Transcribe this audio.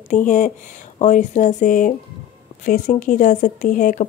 हैं और इस तरह से फेसिंग की जा सकती है।